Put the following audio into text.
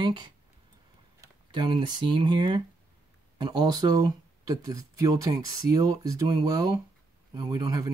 Down in the seam here, and also that the fuel tank seal is doing well, and we don't have any.